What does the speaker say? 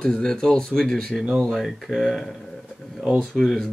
Is that all Swedish, you know, like all Swedish.